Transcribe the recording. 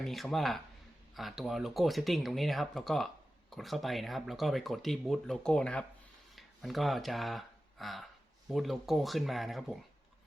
มีคำว่า ตัวโลโก้ setting ตรงนี้นะครับ แล้วก็กดเข้าไปนะครับ แล้วก็ไปกดที่ boost logo นะครับ มันก็จะ boost โลโก้ขึ้นมานะครับผม